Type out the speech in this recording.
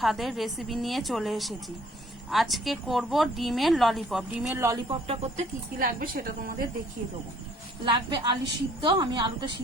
স্বাদের রেসিপি নিয়ে চলে এসেছি। আজকে করব ডিমের ললিপপ। ডিমের ললিপপটা করতে কি কি লাগবে সেটা তোমাদের দেখিয়ে দেবো। লাগবে আলু সিদ্ধ, আমি আলুটা